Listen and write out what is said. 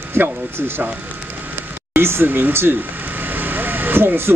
跳楼自杀，以死明志，控诉。